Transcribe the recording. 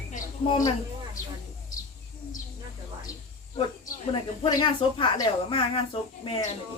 มอมนั่น บดมันนั่นก็พอได้งานศพพระแล้วก็มางานศพแม่นี่